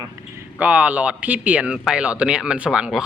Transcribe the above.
ก็หลอดที่เปลี่ยนไปหลอดตัวเนี้ยมันสว่างกว่า